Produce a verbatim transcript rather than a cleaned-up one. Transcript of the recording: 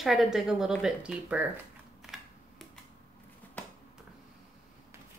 Try to dig a little bit deeper.